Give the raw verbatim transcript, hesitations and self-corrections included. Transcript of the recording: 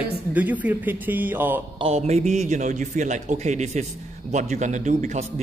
Do you feel pity or or maybe you know you feel like, okay, this is what you're gonna do because